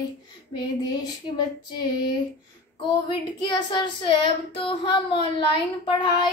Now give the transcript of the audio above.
मेरे देश के बच्चे। कोविड के असर से अब तो हम ऑनलाइन पढ़ाई।